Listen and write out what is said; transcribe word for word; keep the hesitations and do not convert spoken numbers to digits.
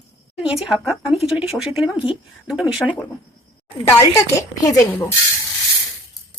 নিয়েছি half cup. আমি খিচুড়িটি সর্ষের তেল এবং ঘি দুটো মিশ্রণে করব। ডালটাকে ভেজে নেব।